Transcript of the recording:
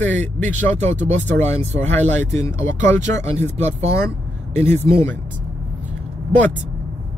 Say big shout out to Busta Rhymes for highlighting our culture and his platform in his moment. But